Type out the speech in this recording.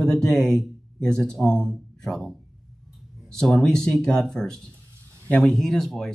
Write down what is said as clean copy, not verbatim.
For the day is its own trouble. So when we seek God first and we heed his voice,